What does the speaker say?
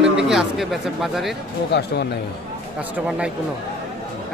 দেখি আজকে বেচা বাজারে ও কাস্টমার নাই। কাস্টমার নাই কোনো।